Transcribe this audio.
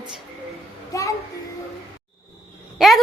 Thank you.